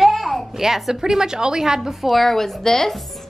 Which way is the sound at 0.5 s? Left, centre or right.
Centre.